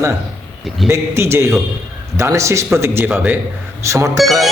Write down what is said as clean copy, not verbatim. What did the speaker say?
না? ব্যক্তি যেই হোক, ধানের শীষ প্রতীক যে পাবে, সমর্থকরা।